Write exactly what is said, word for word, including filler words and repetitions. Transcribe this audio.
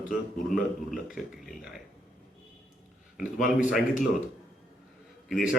पूर्ण दुर्लक्ष केलेलं आहे. आणि तुम्हाला मी सांगितलं होतं की देशा.